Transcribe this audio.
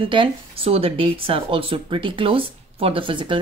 10. So the dates are also pretty close for the physical.